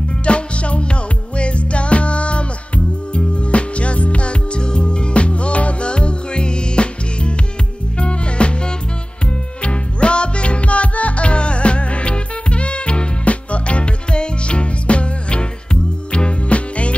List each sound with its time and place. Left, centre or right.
0.2 s music: left
9.6 s music: left